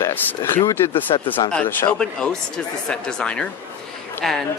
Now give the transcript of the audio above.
This. Who did the set design for the show? Tobin Ost is the set designer, and